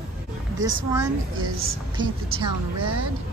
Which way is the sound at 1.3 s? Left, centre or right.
Right.